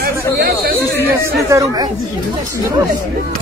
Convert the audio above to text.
شنو داروا معاك؟